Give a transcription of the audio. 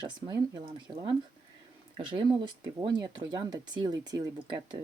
Жасмин, іланг-іланг, жимолость, півонія, троянда, цілий-цілий букет.